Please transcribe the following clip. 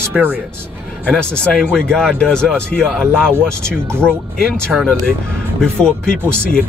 Experience. And that's the same way God does us. He'll allow us to grow internally before people see it.